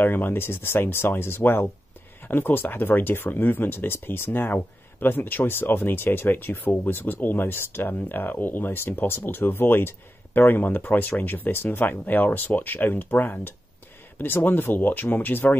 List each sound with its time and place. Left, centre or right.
0.0 s speech: left